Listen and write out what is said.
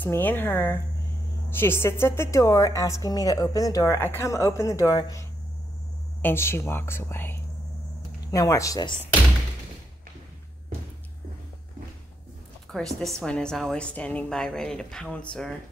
Me and her. She sits at the door asking me to open the door. I come open the door and she walks away. Now watch this. Of course, this one is always standing by ready to pounce her.